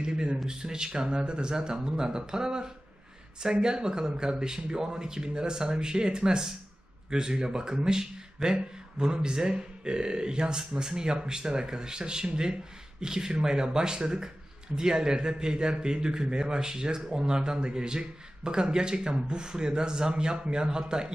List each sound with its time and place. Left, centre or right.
0.0 s a man's voice: right